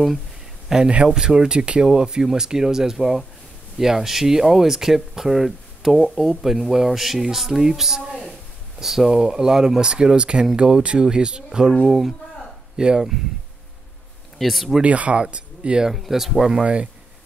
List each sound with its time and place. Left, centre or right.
0.7 s speech: centre
11.8 s speech: centre
12.7 s speech: centre
14.4 s speech: centre
14.8 s speech: right
15.9 s speech: centre
16.6 s speech: right